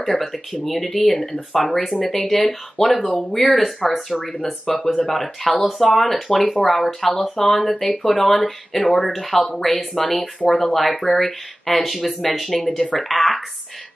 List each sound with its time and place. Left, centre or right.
0.2 s speech: centre
1.1 s speech: centre
1.5 s speech: centre
7.5 s speech: left
7.8 s speech: centre